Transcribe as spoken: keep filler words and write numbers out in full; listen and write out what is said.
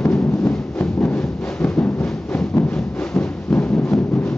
(no speech)